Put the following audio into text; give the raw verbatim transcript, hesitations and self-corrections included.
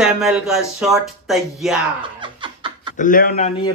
M L का shot तैयार। तो ले नानी, ये।